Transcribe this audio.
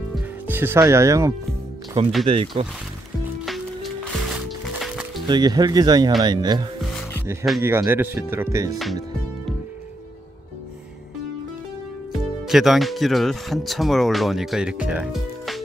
취사 야영은 금지되어 있고, 저기 헬기장이 하나 있네요. 이 헬기가 내릴 수 있도록 되어 있습니다. 계단길을 한참을 올라오니까 이렇게.